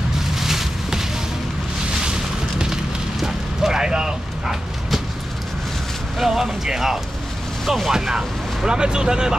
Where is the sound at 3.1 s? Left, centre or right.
Centre.